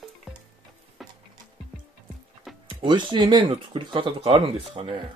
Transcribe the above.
美味しい麺の作り方とかあるんですかね。